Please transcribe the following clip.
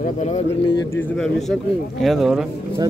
Bana 1700'ü vermeysen Ya doğru. Sen.